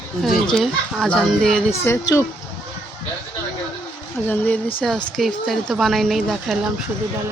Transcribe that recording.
এই যে আজান দিয়ে দিছে, চুপ, আজান দিয়ে দিছে। আজকে ইফতারি তো বানাই নাই, দেখাইলাম শুধু ডালের।